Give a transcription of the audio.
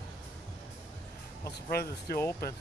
I'm surprised it's still open.